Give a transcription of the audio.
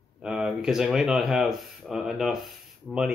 Because I might not have enough money.